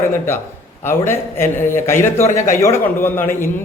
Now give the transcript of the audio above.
പറയുന്നത് കേട്ടോ. അവിടെ കയ്യിലെത്ത് പറഞ്ഞാൽ കയ്യോടെ കൊണ്ടുവന്നാണ്.